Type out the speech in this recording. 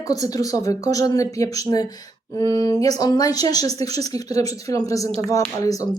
Cytrusowy, korzenny, pieprzny. Jest on najcięższy z tych wszystkich, które przed chwilą prezentowałam, ale jest on